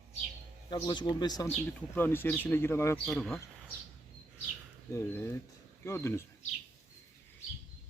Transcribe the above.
Yaklaşık 15 santim bir toprağın içerisine giren ayakları var. Evet. Gördünüz mü?